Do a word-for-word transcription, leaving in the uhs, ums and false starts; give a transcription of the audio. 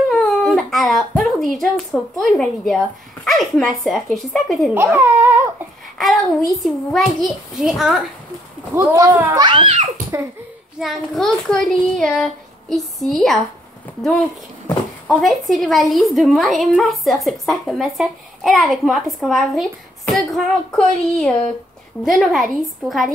Monde. Alors aujourd'hui je vous retrouve pour une nouvelle vidéo avec ma soeur qui est juste à côté de moi. Hello. Alors oui, si vous voyez, j'ai un gros oh. J'ai un gros colis euh, ici. Donc en fait c'est les valises de moi et ma soeur. C'est pour ça que ma soeur elle est avec moi, parce qu'on va ouvrir ce grand colis euh, de nos valises pour aller